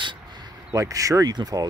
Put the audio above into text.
Like, sure, you can follow.